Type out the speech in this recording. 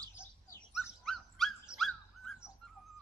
(no speech)